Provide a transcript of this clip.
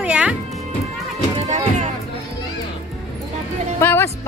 Ya. Bawas.